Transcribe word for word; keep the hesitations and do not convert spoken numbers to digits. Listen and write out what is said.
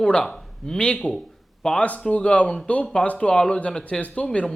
కూడా మీకు పాజిటివ్గా ఉంటూ పాజిటివ్ ఆలోచన చేస్తూ మీరు.